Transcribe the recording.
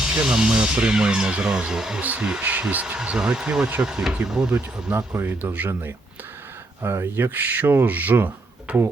Чином ми отримуємо зразу усі 6 заготівочок, які будуть однакової довжини. Якщо ж по